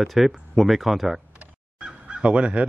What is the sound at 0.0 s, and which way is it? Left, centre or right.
Speech, centre.